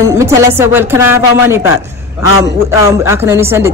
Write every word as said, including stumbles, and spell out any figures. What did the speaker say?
Me tell her, say, well, can I have our money back? Um, um, I can only send it.